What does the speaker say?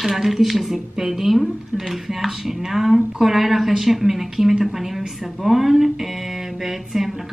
החלטתי שזה פדים ללפני השינה. כל לילה אחרי שמנקים את הפנים עם סבון, בעצם.